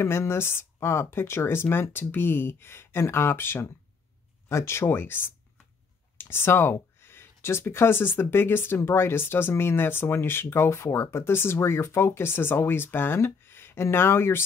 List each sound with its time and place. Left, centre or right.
0.0 s speech: left
4.8 s speech: left